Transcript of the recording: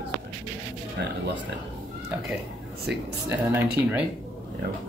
I lost it. Okay, 6, 19, right? Yeah.